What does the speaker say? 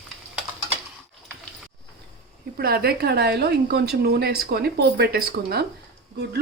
ఇప్పుడు అదే కడాయిలో ఇంకొంచెం నూనె వేసుకొని పోపు పెట్టేసుకుందాం. గుడ్లు.